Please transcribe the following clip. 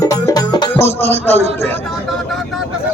तड़का वित्ते।